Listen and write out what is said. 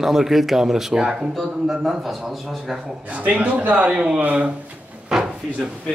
Een andere kleedkamer of zo. Ja, komt dat omdat het nat was, anders was ik daar gewoon. Stinkt ook daar, jongen. Vieze.